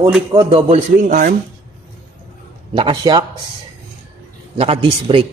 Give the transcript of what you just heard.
Ulit ko, double swing arm, naka-shocks, naka-disc brake.